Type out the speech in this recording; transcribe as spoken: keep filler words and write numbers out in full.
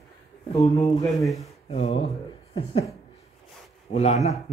Tunugan eh. Oo. Wala na.